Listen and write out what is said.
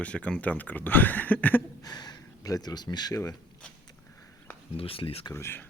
Ось я контент краду. Блять, розсмішили. До сліз, коротше.